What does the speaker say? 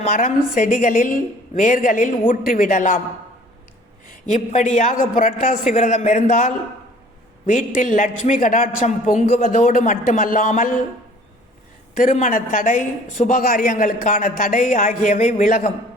மரம் செடிகளில் வேர்களில் ஊற்றிவிடலாம். இப்படியாக புரட்டாசி விரதம் இருந்தால் வீட்டில் லட்சுமி கடாட்சம் பொங்குவதோடு மட்டுமல்லாமல் திருமண தடை, சுபகாரியங்களுக்கான தடை ஆகியவை விலகும்.